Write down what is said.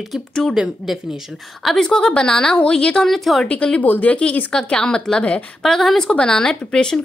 की to definition. अब इसको अगर बनाना हो, ये तो हमने थ्योरेटिकली बोल दिया कि इसका क्या मतलब है, पर अगर हम इसको बनाना है, प्रिपरेशन।